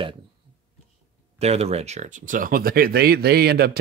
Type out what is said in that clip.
They're the red shirts. So they end up